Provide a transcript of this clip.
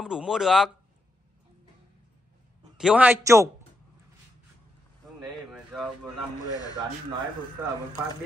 Đủ mua được. Thiếu 20. Lúc đấy mà do 50 là đoán nói một phát.